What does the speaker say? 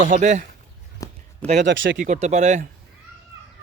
হবে, দেখা যাক সে কি করতে পারে।